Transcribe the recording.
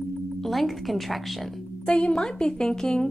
Length contraction. So you might be thinking,